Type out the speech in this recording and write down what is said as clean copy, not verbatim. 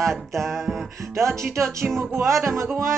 Da. Dachi dachi magwada magwada.